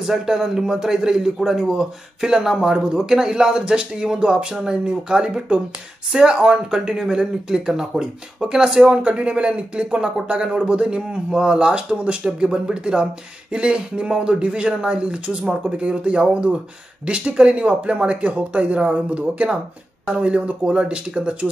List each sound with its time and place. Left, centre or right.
0.0 s a man's voice: centre; by 21.5 s right